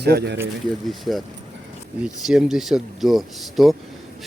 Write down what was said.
50 гривень. 50. Від 70 до 100.